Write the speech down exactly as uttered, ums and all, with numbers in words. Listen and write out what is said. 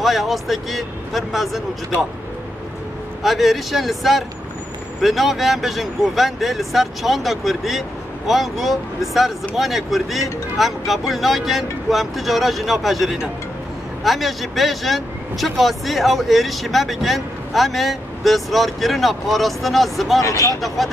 Haya astekî pir mezin û cuda. Ev êrişên li ser bi navê em bêjin govendê li ser çanda Kurdî ango li ser zimanê Kurdî em qebûl nakin û em ti cara jî napejirînin. Em ê jî bêjin çi qasî ew êrişî me bikin, em ê di israrkirina parastina ziman û çanda xwe.